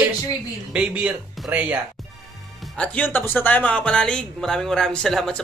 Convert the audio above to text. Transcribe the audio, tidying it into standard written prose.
Age reveal. Baby Rhea. At yun, tapos na tayo mga kapanalig. Maraming maraming salamat sa